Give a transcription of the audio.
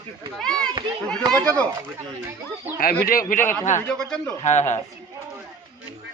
Video করছো তো? হ্যাঁ, ভিডিও করছে, হ্যাঁ। ভিডিও করছেন তো? হ্যাঁ।